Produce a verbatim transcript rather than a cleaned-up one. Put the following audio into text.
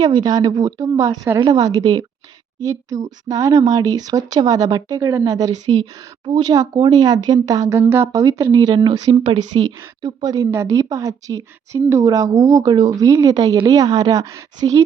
ವಿಧಾನವು ತುಂಬ ಸರಳವಾಗಿದೆ. ಎದ್ದು ಸ್ನಾನ ಮಾಡಿ ಸ್ವಚ್ಛವಾದ ಬಟ್ಟೆಗಳನ್ನು ಧರಿಸಿ ಪೂಜಾ ಕೋಣೆಯಾದ್ಯಂತ ಗಂಗಾ ಪವಿತ್ರ ನೀರನ್ನು ಸಿಂಪಡಿಸಿ, ತುಪ್ಪದಿಂದ ದೀಪ ಹಚ್ಚಿ, ಸಿಂಧೂರ, ಹೂವುಗಳು, ವೀಳ್ಯದ ಎಲೆಯ ಹಾರ, ಸಿಹಿ.